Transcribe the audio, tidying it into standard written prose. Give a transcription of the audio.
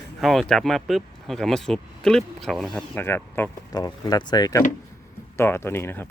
เฮาจับมาปุ๊บเฮาก็มาสุบกลึบเขานะครับแล้วก็ตอกตอกรัดใส่กับ ต่อตัวนี้นะครับ